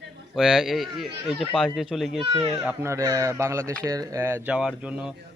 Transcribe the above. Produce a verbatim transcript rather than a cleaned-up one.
ওই, এই- এই- এই যে পাশ দিয়ে চলে গিয়েছে আপনার আহ, বাংলাদেশের আহ, যাওয়ার জন্য।